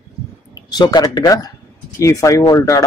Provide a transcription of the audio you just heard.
So కరెక్ట్గా ఈ 5 volt.